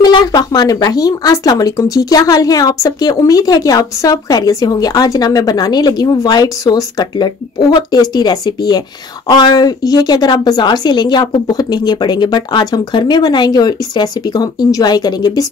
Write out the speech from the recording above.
बिस्मिल्लाहिर्रहमानिर्रहीम। अस्सलाम वालेकुम जी, क्या हाल है आप सबके? उम्मीद है कि आप सब खैरियत से होंगे। आज ना मैं बनाने लगी हूँ white sauce cutlet, बहुत टेस्टी रेसिपी है और ये कि अगर आप बाज़ार से लेंगे आपको बहुत महंगे पड़ेंगे, बट आज हम घर में बनाएंगे और इस रेसिपी को हम इंजॉय करेंगे।